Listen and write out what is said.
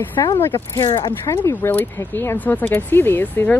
I found like a pair. I'm trying to be really picky, and so it's like I see these. These are